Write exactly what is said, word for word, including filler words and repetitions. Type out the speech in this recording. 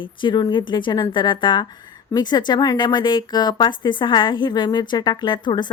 चिरून घेतल्याच्या नंतर आता मिक्सरच्या भांड्यामध्ये एक पाच ते सहा हिरव्या मिरच्या टाकल्यात, थोडंसं.